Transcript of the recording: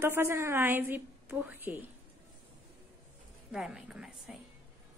Tô fazendo live por quê? Vai, mãe, começa aí.